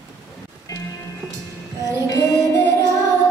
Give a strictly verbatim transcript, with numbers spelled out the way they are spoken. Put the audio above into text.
But you give it all.